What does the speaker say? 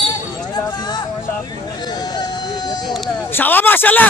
शाबाश माशाअल्लाह।